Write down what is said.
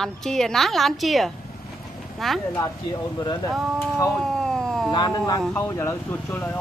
នជាណាឡានជាណា ឡានជាអូនបរិនខូចឡាននឹងឡានខូចឥឡូវជួសជុលឲ្យ។